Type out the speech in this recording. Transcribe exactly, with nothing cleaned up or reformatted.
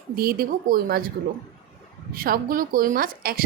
দিয়ে দেবো কই মাছগুলো। সবগুলো কই মাছ একসাথে।